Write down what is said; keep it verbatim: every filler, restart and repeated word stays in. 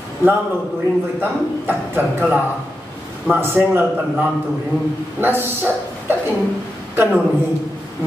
Lam lo turin voi tam tak tran kala ma seng lal pan lam turin na sat takin kanun hi.